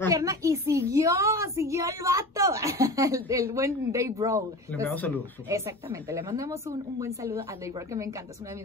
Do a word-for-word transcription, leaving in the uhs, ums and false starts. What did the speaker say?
Pierna y siguió, siguió el vato, el, el buen Dave Grohl. Le mandamos saludos, por favor. Exactamente, le mandamos un, un buen saludo a Dave Grohl, que me encanta, es una de mis